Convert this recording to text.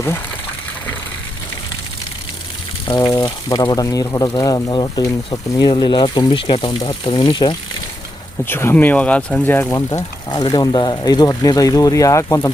ಬಡ ಬಡ ನೀರು ಹೊಡೆದ ಒಟ್ಟು ಇನ್ನು ಸ್ವಲ್ಪ ನೀರಲ್ಲಿ ತುಂಬಿಸ್ಕ್ಯಾಟ ಒಂದು 10 ನಿಮಿಷ ಹೆಚ್ಚು ಕಮ್ಮಿ. ಇವಾಗ ಅಲ್ಲಿ ಸಂಜೆ ಆಗಿ ಬಂತ. ಆಲ್ರೆಡಿ ಒಂದು 5:15, 5:30 ಯಾಕೆ ಬಂತ.